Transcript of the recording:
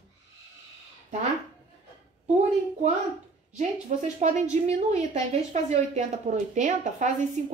Tá? Por enquanto, gente, vocês podem diminuir, tá? Em vez de fazer 80 por 80, fazem